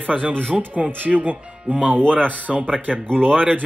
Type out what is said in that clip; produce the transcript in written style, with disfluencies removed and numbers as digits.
Fazendo junto contigo uma oração para que a glória de